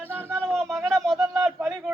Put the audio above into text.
என்ன இருந்தாலும் உன் மகனை முதல் நாள் பலி.